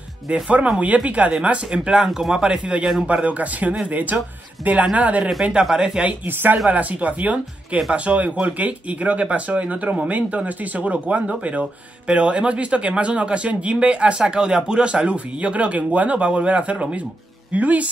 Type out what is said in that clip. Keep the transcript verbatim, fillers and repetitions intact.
De forma muy épica, además, en plan, como ha aparecido ya en un par de ocasiones, de hecho, de la nada de repente aparece ahí y salva la situación que pasó en Whole Cake y creo que pasó en otro momento, no estoy seguro cuándo, pero, pero hemos visto que en más de una ocasión Jinbe ha sacado de apuros a Luffy. Yo creo que en Wano va a volver a hacer lo mismo. Luis.